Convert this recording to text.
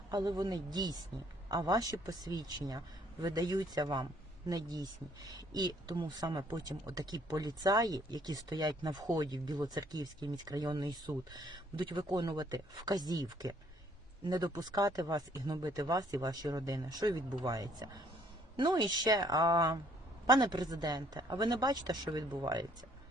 Але вони дійсні, а ваші посвідчення видаються вам недійсні. І тому саме потім отакі поліцаї, які стоять на вході в Білоцерківський міськрайонний суд, будуть виконувати вказівки, не допускати вас і гнобити вас і ваші родини. Що відбувається? Ну і ще, пане президенте, а ви не бачите, що відбувається?